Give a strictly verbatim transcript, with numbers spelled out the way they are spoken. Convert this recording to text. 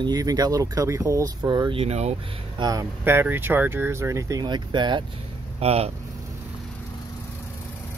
And you even got little cubby holes for, you know, um, battery chargers or anything like that. Uh,